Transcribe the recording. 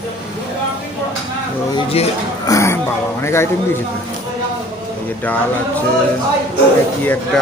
তো এই যে বাবা অনেক আইটেম দিয়েছে তো। এই যে ডাল আছে, কি একটা।